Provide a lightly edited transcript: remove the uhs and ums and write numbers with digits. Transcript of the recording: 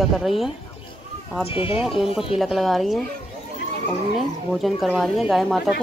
कर रही हैं। आप देख रहे हैं ये उनको तिलक लगा रही हैं और उन्हें भोजन करवा रही हैं गाय माता को।